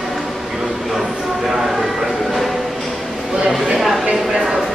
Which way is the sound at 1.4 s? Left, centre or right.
Centre.